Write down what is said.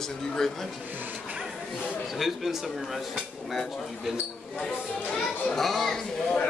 And do great things. So who's been some of your most difficult matches you've been in?